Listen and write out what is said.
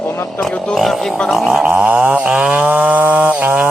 ผมครับช่องยูทูบครับยิงปากกา